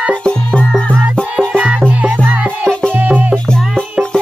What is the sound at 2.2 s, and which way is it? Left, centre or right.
Music, right.